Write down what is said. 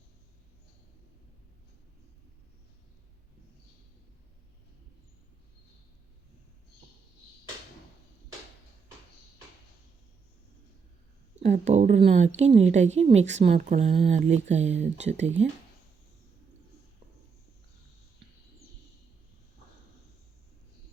ಆ ಪೌಡ್ರನ್ನ ಹಾಕಿ ನೀಟಾಗಿ ಮಿಕ್ಸ್ ಮಾಡ್ಕೊಳ್ಳೋಣ ನಲ್ಲಿಕಾಯಿ ಜೊತೆಗೆ.